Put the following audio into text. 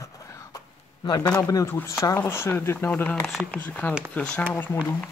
Nou, ik ben nou benieuwd hoe het s'avonds dit nou eruit ziet. Dus ik ga het s'avonds mooi doen.